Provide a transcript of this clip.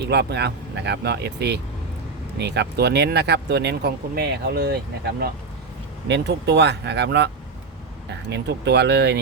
อีกรอบนึงเอานะครับเนาะ FC นี่ครับตัวเน้นนะครับ ตัวเน้นของคุณแม่เขาเลยนะครับเนาะ เน้นทุกตัวนะครับเนาะ เน้นทุกตัวเลย